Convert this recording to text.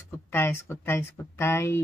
Escutai, escutai, escutai.